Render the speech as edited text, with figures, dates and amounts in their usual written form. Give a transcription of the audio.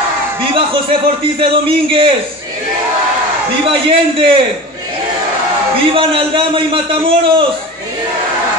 ¡Viva José Ortiz de Domínguez! ¡Viva! ¡Viva Allende! ¡Viva! ¡Viva Aldama y Matamoros! ¡Viva!